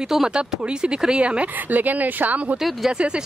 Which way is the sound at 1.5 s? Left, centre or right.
Right.